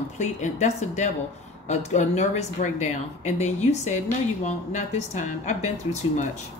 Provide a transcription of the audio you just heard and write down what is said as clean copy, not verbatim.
Complete, and that's the devil, a nervous breakdown. And then you said, no, you won't, not this time. I've been through too much.